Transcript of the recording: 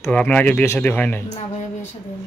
তো আপনার আগে বিয়ে শাদী হয় নাই? না ভাইয়া, বিয়ে শাদী হয়নি।